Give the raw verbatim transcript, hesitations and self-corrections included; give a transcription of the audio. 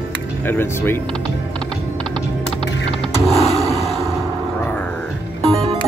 That'd have been sweet. Rawr.